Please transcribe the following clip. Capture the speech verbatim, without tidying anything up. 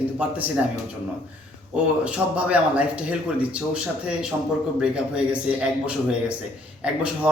কিন্তু পারতেছি না আমি ওর জন্য। ও সবভাবে আমার লাইফটা হেল্প করে দিচ্ছে। ওর সাথে সম্পর্ক ব্রেকআপ হয়ে গেছে, এক বছর হয়ে গেছে। এক বছর হওয়ার।